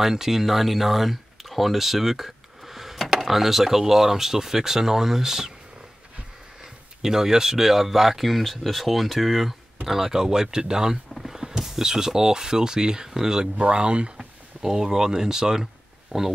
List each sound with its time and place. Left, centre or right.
0.0 s speech: centre
6.6 s speech: centre
14.1 s a sound: centre